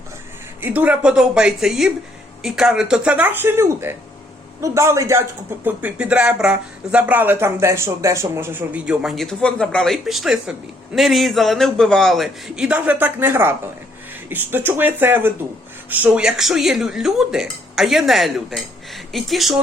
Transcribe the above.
І дуже подобається їм, і кажуть, то це наші люди. Ну, дали дядьку під ребра, забрали там дещо, може, що відеомагнітофон забрали і пішли собі. Не різали, не вбивали, і навіть так не грабили. І до чого я це веду? Що якщо є люди, а є не люди, і ті, що